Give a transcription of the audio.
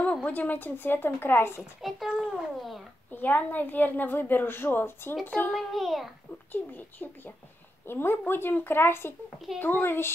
Мы будем этим цветом красить. Это мне. Я, наверное, выберу желтенький. Это мне. Тебе, тебе. И мы будем красить туловище.